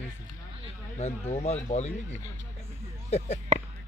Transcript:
मैं 2 माह बॉलिंग नहीं की।